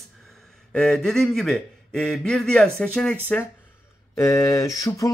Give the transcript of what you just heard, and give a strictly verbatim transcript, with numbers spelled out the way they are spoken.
E, dediğim gibi e, bir diğer seçenek ise e, şu pul.